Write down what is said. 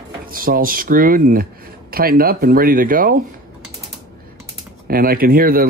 It's all screwed and tightened up and ready to go. And I can hear the